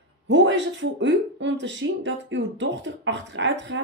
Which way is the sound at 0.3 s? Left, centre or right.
Right.